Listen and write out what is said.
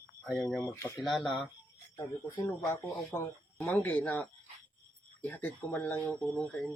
Ayaw niyang magpakilala. Sabi ko, sino ba ako upang tumanggi na ihatid ko man lang yung tulong sa inyo.